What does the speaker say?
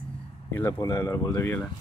Y es la pola del árbol de biela.